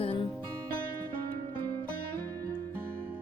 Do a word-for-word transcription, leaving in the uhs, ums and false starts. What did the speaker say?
Н.